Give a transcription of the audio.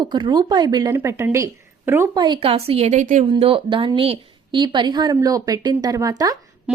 ఒక రూపాయి బిళ్ళను పెట్టండి. రూపాయి కాసు ఏదైతే ఉందో దాన్ని ఈ పరిహారంలో పెట్టిన తర్వాత.